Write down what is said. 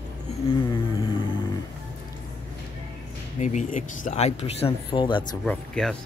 Maybe 65% full. That's a rough guess.